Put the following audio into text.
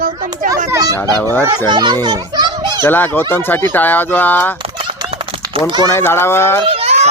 झाडावर चढणे. चला, गौतमसाठी टाळ्या वाजवा. कोण कोण आहे झाडावर?